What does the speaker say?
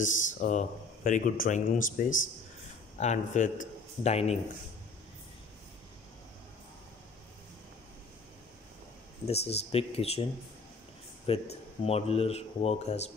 Is a very good drawing room space and with dining. This is big kitchen with modular work as.